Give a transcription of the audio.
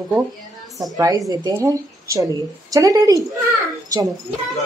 को सरप्राइज देते हैं। चलिए चले डैडी, चलो।